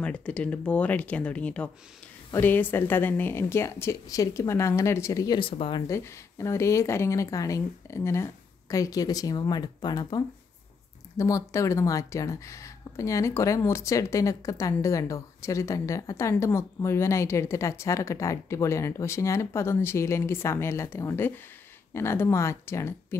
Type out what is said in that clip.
മടുത്തിട്ടുണ്ട്, ബോറടിക്കാൻ തുടങ്ങി കേട്ടോ. ഒരേ സ്ഥലത്ത് തന്നെ എനിക്ക് ശരിക്കും പറഞ്ഞാൽ അങ്ങനെ ഒരു ചെറിയൊരു സ്വഭാവമുണ്ട്, ഇങ്ങനെ ഒരേ കാര്യം ഇങ്ങനെ കാണി ഇങ്ങനെ കഴിക്കുകയൊക്കെ ചെയ്യുമ്പോൾ മടുപ്പാണ്. അപ്പം ഇത് മൊത്തം ഇവിടുന്ന് മാറ്റുകയാണ്. അപ്പം ഞാൻ കുറേ മുറിച്ചെടുത്തതിനൊക്കെ തണ്ട് കണ്ടോ, ചെറിയ തണ്ട്, ആ തണ്ട് മുഴുവനായിട്ട് എടുത്തിട്ട് അച്ചാറൊക്കെ ഇട്ട് അടിപൊളിയാണ് കേട്ടോ. പക്ഷേ ഞാനിപ്പോൾ അതൊന്നും ചെയ്യില്ല, എനിക്ക് സമയമില്ലാത്തത് കൊണ്ട് ഞാനത് മാറ്റുകയാണ്.